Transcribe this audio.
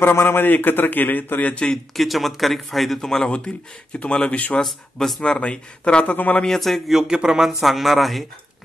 प्रमाणामध्ये एकत्र केले तर याचे इतके चमत्कारिक फायदे तुम्हाला होतील की तुम्हाला विश्वास बसणार नाही. तर आता तुम्हाला मी याचं एक योग्य प्रमाण सांगणार आहे.